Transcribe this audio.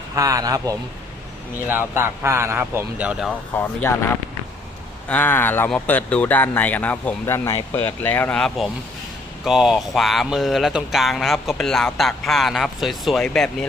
ผ้านะครับผม มีราวตากผ้านะครับผมเดี๋ยวขออนุญาตนะครับ เรามาเปิดดูด้านในกันนะครับผมด้านในเปิดแล้วนะครับผม ก็ขวามือและตรงกลางนะครับ ก็เป็นราวตากผ้านะครับ สวยๆแบบนี้